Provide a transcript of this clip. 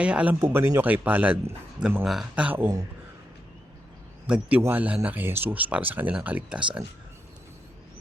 Kaya alam po ba ninyo kay palad ng mga taong nagtiwala na kay Jesus para sa kanilang kaligtasan?